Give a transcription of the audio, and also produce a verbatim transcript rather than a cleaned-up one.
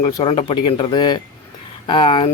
சுரண்டப்படுகின்றது.